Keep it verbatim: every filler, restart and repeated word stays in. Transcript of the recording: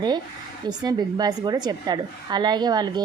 అదే విషయం big boss కూడా చెప్తాడు. అలాగే వాళ్ళు.